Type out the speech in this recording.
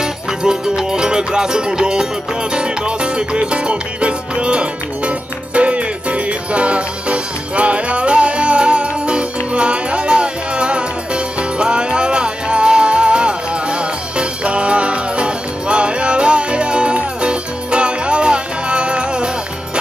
Que flutuou no meu traço, mudou o meu canto. Se nossos segredos convivem esse ano, sem hesitar. Laia, laia, laia, laia, laia, laia, laia, laia, laia, laia.